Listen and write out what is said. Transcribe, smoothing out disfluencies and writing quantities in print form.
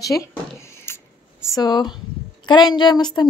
So करा enjoy मस्त.